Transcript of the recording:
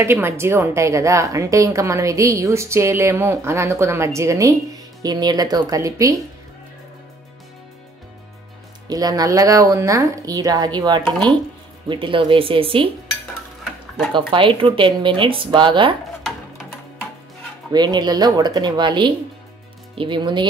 మజ్జిగ ఉంటాయి కదా, అంటే ఇంకా మనం ఇది యూజ్ చేయలేము అని అనుకున్న మజ్జిగని ఈ నీళ్లతో కలిపి ఇలా నల్లగా ఉన్న ఈ రాగి వాటిని వీటిలో వేసేసి ఒక 5 to 10 minutes బాగా వేడి నీళ్ళలో ఉడకనివ్వాలి. ఇవి మునిగే.